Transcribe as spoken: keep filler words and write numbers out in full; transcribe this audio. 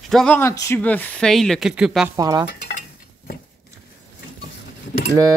Je dois avoir un tube fail quelque part par là. Le...